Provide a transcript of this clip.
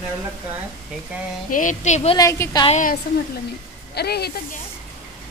काय हे काय? हे टेबल आहे की काय आहे असं म्हटलं मी. अरे, हे तर गॅस.